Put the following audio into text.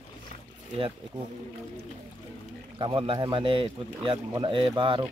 ইয়াত একো কামত নাহে, মানে এইটো ইয়াত বনাই বা আৰু।